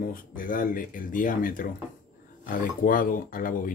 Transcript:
De darle el diámetro adecuado a la bobina.